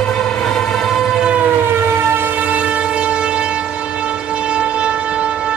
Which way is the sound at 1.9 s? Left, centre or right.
Right.